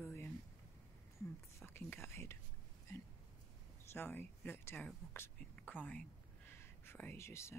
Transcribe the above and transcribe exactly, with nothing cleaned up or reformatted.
Brilliant. I'm fucking gutted. And sorry, look terrible because I've been crying for ages. So.